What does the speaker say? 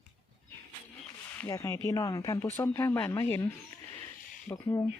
อยากให้พี่น้องท่านผู้ชมทางบ้านมาเห็น บักฮุง